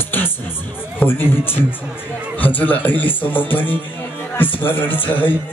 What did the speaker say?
हो नि बिचु, हजुरलाई अहिलेसम्म पनि स्मरण छ है।